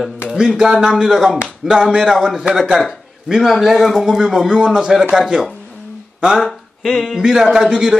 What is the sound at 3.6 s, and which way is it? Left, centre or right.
Speech, centre.